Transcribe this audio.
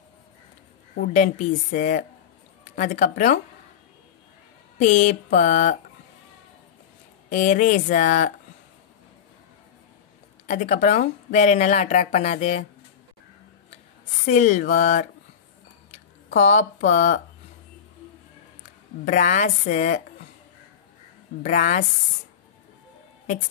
Wooden piece, அதுக்கப்புறம் paper, eraser, அதுக்கப்புறம் வேறு என்னெல்லாம் அட்ராக்ட் பண்ணாது? Silver, copper, brass. Next.